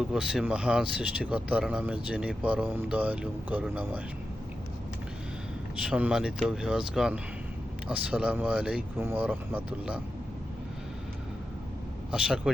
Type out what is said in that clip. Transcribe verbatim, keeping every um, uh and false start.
করছি মহান সৃষ্টিকর্তার নামে, যিনি পরম দয়ালু করুণাময়। সম্মানিত ভিউয়ার্সগণ, আসসালামু আলাইকুম ওয়া রাহমাতুল্লাহ। আশা করি।